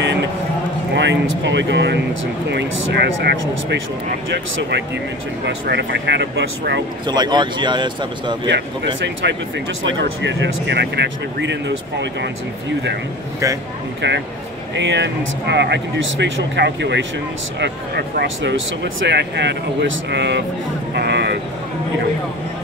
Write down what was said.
In lines, polygons, and points as actual spatial objects. So like you mentioned bus route, if I had a bus route. So like ArcGIS type of stuff. Yeah, okay. The same type of thing. Just like ArcGIS can, I can actually read in those polygons and view them. Okay. Okay. And I can do spatial calculations across those. So let's say I had a list of,